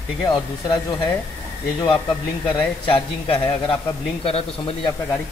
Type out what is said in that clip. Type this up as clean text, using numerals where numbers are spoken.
ठीक है। और दूसरा जो है ये जो आपका ब्लिंक कर रहा है चार्जिंग का है। अगर आपका ब्लिंक कर रहा है तो समझ लीजिए आपका गाड़ी।